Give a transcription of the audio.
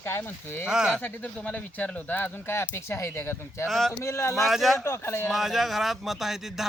काय म्हणतोय, त्यासाठी तर तुम्हाला विचारलं होतं, अजून काय अपेक्षा आहे त्या का तुमच्या? तर तुम्ही माझ्या टोकाला यायला माझ्या घरात मत आहे ती 10.